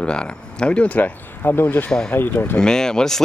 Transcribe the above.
About it. How are we doing today? I'm doing just fine. How you doing today? Man, what a